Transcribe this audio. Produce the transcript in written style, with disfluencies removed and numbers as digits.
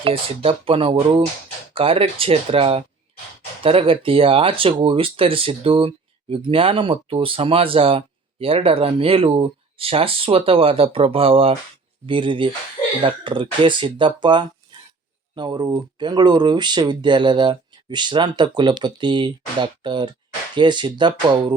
K. ಸಿದ್ದಪ್ಪನವರು ಕಾರ್ಯಕ್ಷೇತ್ರ ತರಗತಿಯ ಆಚೆಗೂ ವಿಸ್ತರಿಸಿದ್ದು ವಿಜ್ಞಾನ ಮತ್ತು ಸಮಾಜ ಎರಡರ ಮೇಲೂ ಶಾಶ್ವತವಾದ ಪ್ರಭಾವ ಬೀರಿದೆ. Doctor K. ಸಿದ್ದಪ್ಪನವರು ಬೆಂಗಳೂರು ವಿಶ್ವವಿದ್ಯಾಲಯದ ವಿಶ್ರಾಂತ ಕುಲಪತಿ ಡಾಕ್ಟರ್ ಕೆ. ಸಿದ್ದಪ್ಪ ಅವರು.